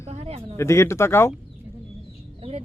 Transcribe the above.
এদিকে একটু তাকাও।